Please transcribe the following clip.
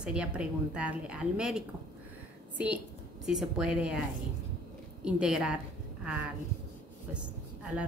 Sería preguntarle al médico si se puede integrar a la.